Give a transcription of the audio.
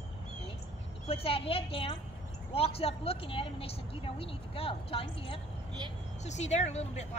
Okay? He puts that head down, walks up looking at him, and they said, you know, we need to go. Tell him get, get. So see, they're a little bit like.